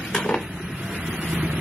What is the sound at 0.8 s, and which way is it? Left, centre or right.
Vehicle, right.